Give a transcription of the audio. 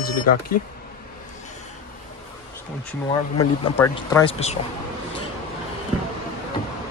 Desligar aqui. Vamos continuar, vamos ali na parte de trás, pessoal.